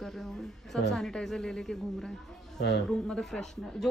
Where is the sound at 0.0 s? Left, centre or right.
Centre.